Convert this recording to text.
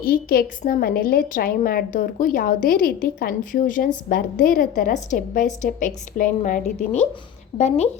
ಈ ಕೇಕ್ಸ್ನ ಮನೆಯಲ್ಲೇ ಟ್ರೈ ಮಾಡಿದವ್ರಿಗೂ ಯಾವುದೇ ರೀತಿ ಕನ್ಫ್ಯೂಷನ್ಸ್ ಬರದೇ ಇರೋ ಥರ step by step explain ಮಾಡಿದ್ದೀನಿ. ಬನ್ನಿ.